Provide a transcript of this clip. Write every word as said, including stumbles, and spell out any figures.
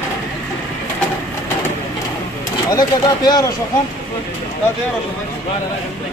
هلکه دا تیاره شو خان، دا تیاره شو.